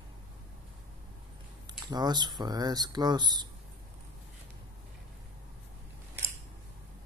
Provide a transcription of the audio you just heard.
Close first, close.